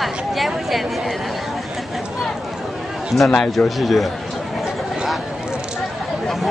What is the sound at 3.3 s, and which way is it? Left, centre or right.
Speech, centre.